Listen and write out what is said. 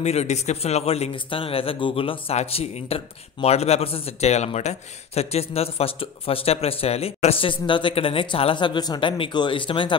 మీరు డిస్క్రిప్షన్లో కూడా లింక్ ఇస్తాను, లేదా గూగుల్లో సాక్షి inter model papers అని సెర్చ్ చేయాలన్నమాట. సెర్చ్ చేసిన తర్వాత first step press చేయాలి. ప్రెస్ చేసిన తర్వాత ఇక్కడ అనేది చాలా సబ్జెక్ట్స్ ఉంటాయి. మీకు ఇష్టమైన